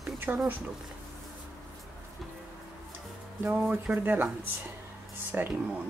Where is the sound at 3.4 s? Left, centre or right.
Right.